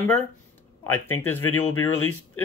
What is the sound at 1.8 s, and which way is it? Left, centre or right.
Speech, left.